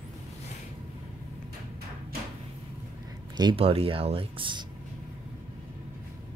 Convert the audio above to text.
Hey, buddy Alex.